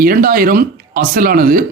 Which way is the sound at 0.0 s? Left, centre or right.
Right.